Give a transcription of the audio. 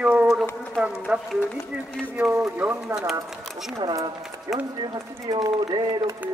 秒63、ラップ29秒47、荻原48秒06。